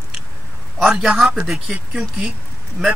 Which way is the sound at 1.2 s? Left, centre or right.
Centre.